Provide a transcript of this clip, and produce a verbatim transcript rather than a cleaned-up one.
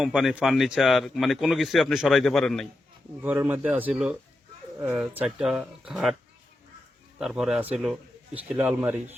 Company furniture মানে কোনো কিছু আপনি সরাইতে পারেন নাই? ঘরের মধ্যে আছিল চারটা খাট, তারপরে আছিল স্টিলের আলমারি।